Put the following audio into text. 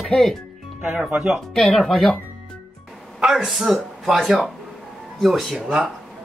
OK，盖盖发酵，盖盖发酵，二次发酵又醒了。